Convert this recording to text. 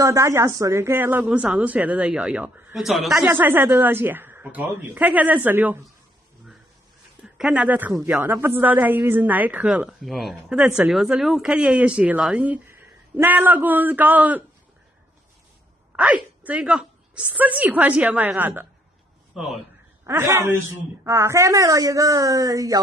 大家说的，给老公上头穿的这幺幺，大家猜猜多少钱？不告诉你。看看这质量，看那这图标，那不知道的还以为是耐克了。哦。他在这溜这溜，看见也行了。你那老公搞，哎，这个十几块钱买下的。哦。还两位数。啊，还买了一个。